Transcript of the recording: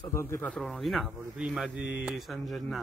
Stato anche patrono di Napoli, prima di San Gennaro.